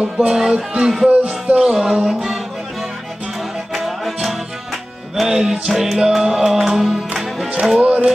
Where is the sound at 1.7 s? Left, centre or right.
Centre.